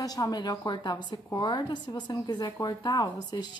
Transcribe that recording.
Achar melhor cortar, você corta. Se você não quiser cortar, ó, você